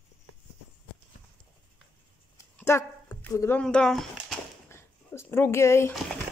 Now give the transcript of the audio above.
Tak wygląda. Z drugiej.